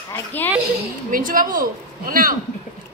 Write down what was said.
ଆଜ୍ଞା। ମିଞ୍ଚୁ ବାବୁ, ନାও।